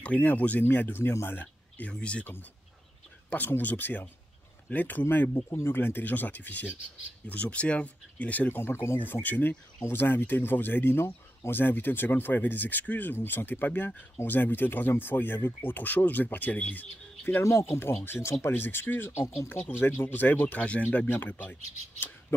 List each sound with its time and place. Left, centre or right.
0.0 s speech: left
3.3 s speech: left
17.2 s speech: left
17.5 s speech: left
18.0 s speech: left
19.5 s speech: left